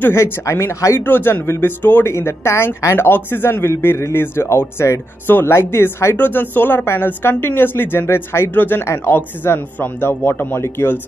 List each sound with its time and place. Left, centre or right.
0.0 s speech: left
1.0 s speech: left